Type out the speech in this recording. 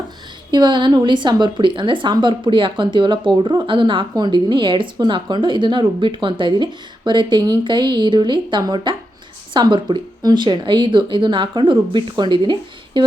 ಇವಾಗ ನಾನು ಹುಳಿ ಸಾಂಬಾರು ಪುಡಿ, ಅಂದರೆ ಸಾಂಬಾರು ಪುಡಿ ಹಾಕ್ಕೊತೀವಲ್ಲ ಪೌಡ್ರು, ಅದನ್ನು ಹಾಕ್ಕೊಂಡಿದ್ದೀನಿ. 2 ಸ್ಪೂನ್ ಹಾಕ್ಕೊಂಡು ಇದನ್ನು ರುಬ್ಬಿಟ್ಕೊತಾ ಇದ್ದೀನಿ. ಬರೀ ತೆಂಗಿನಕಾಯಿ, ಈರುಳ್ಳಿ, ಟೊಮೊಟೊ, ಸಾಂಬಾರು ಪುಡಿ, ಹುಣಸೆಹಣ್ಣು 5 ಇದನ್ನು ಹಾಕ್ಕೊಂಡು ರುಬ್ಬಿಟ್ಕೊಂಡಿದ್ದೀನಿ. ಇವಾಗ.